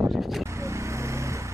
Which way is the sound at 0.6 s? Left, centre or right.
Right.